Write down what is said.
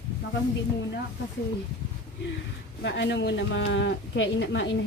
Baka hindi muna kasi maano muna, kaya mainahin.